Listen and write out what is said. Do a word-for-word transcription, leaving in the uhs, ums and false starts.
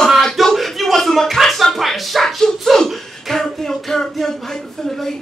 How I do. If you wasn't my cops, I probably shot you too. Calm down, calm down, you hyperventilating.